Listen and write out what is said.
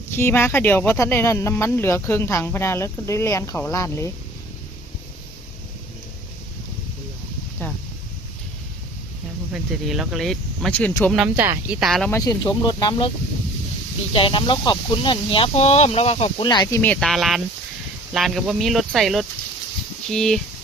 ขี่มาค่ะเดี๋ยวพอท่านได้นั่นน้ำมันเหลือเครื่องถังพะนาแล้วก็ได้แลนเขาล้านเลย จ้ะ แล้วเพื่อนใจะดีเราก็เลยมาชื่นชมน้ำจ้ะอีตาเรามาชื่นชมรถน้ำแล้ว ดีใจน้ำแล้วขอบคุณนั่นเฮียพร้อมแล้วว่าขอบคุณหลายที่เมตตาหลาน หลานกับว่ามีรถใส่รถ ขี่